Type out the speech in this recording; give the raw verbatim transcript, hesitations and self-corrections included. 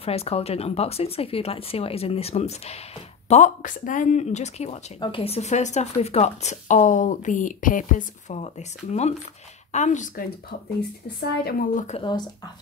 Frey's Cauldron unboxing, so if you'd like to see what is in this month's box, then just keep watching. Okay, so first off we've got all the papers for this month. I'm just going to pop these to the side and we'll look at those after.